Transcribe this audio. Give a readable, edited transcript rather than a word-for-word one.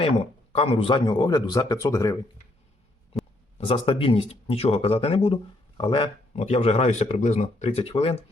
Маємо камеру заднього огляду за 500 гривень. За стабільність нічого казати не буду, але от я вже граюся приблизно 30 хвилин.